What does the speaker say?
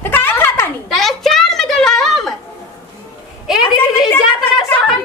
तो काहे खाता नहीं? तारा चार में देलो हम। ए दीदी जी, जा तना।